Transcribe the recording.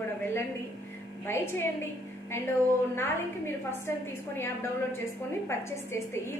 కూడా వెళ్ళండి, బై చేయండి. అండ్ నా లింక్ మీరు ఫస్ట్ టైం తీసుకొని యాప్ డౌన్లోడ్ చేసుకొని పర్చేస్ చేస్తే ఈ